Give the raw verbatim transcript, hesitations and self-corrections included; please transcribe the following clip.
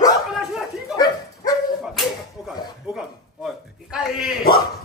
Ô, Cadu, ô, Cadu, ô, Cadu, olha. Fica aí.